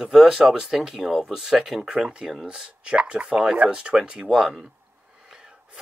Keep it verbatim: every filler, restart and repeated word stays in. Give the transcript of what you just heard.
The verse I was thinking of was Second Corinthians chapter five, Yeah. verse twenty-one.